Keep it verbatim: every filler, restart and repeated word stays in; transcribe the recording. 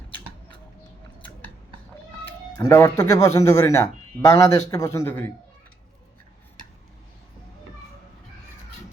আমরা অর্থকে পছন্দ করি না, বাংলাদেশকে পছন্দ করি।